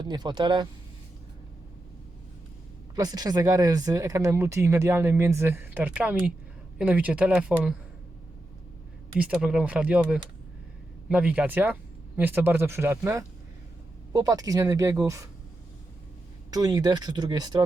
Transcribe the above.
Przednie fotele. Klasyczne zegary z ekranem multimedialnym między tarczami, mianowicie telefon, lista programów radiowych, nawigacja, jest to bardzo przydatne, łopatki zmiany biegów, czujnik deszczu z drugiej strony.